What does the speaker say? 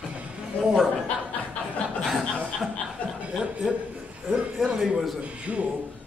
Horrible. Italy was a jewel.